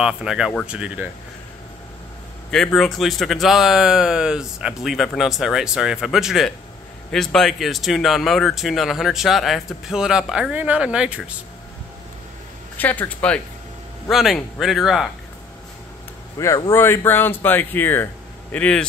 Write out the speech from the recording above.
Off and I got work to do today. Gabriel Calisto Gonzalez. I believe I pronounced that right. Sorry if I butchered it. His bike is tuned on motor, tuned on 100 shot. I have to pill it up. I ran out of nitrous. Chatrick's bike, running, ready to rock. We got Roy Brown's bike here. It is